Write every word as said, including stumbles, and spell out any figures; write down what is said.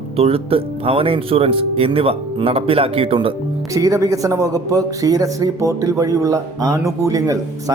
തൊഴുത്ത്, ഭവന ഇൻഷുറൻസ് എന്നിവ നടപ്പിലാക്കിയിട്ടുണ്ട്. ക്ഷീരവികസന വകുപ്പ് ക്ഷീരശ്രീ പോർട്ടൽ വഴിയുള്ള ആനുകൂല്യങ്ങൾ.